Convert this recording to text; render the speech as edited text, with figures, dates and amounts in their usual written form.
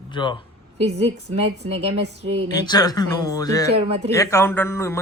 જો. Physics, maths ને chemistry. ટીચરનું છે. ટીચરમાં 3. એકાઉન્ટન્ટનું.